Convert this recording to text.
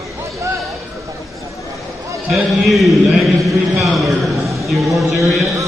10U, 93 pounders, the awards area.